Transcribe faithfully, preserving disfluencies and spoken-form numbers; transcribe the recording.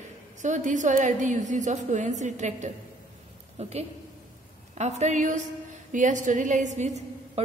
So these all are the uses of Doyen's retractor. Okay. After use, we are sterilized with.